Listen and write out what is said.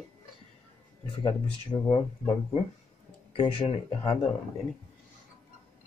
Ele foi criado por Steve Bob Khan. Kenshin Harada é o nome dele.